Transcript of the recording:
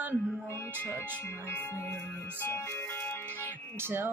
Won't touch my face. Tell.